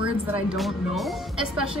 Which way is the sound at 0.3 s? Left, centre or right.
Centre.